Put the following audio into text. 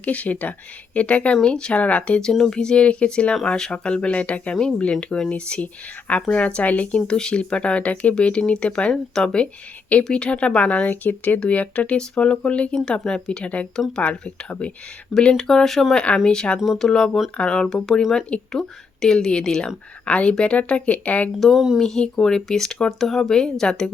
সেটাকে আমি সারা রাতের জন্য ভিজিয়ে রেখেছিলাম আর সকালবেলা এটাকে আমি ব্লেন্ড করে নিচ্ছি। আপনারা চাইলে কিন্তু শিল্পাটাও এটাকে বেটে নিতে পারেন, তবে এই পিঠাটা বানানোর ক্ষেত্রে দুই একটা টিপস ফলো করলে কিন্তু আপনার পিঠাটা একদম পারফেক্ট হবে। ব্লেন্ড করার সময় আমি স্বাদ মতো লবণ আর অল্প পরিমাণ একটু তেল দিয়ে দিলাম। আর এই ব্যাটারটাকে একদম মিহি করে পেস্ট করতে হবে যাতে।